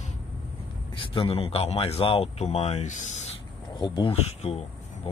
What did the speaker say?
Estando num carro mais alto, mais robusto,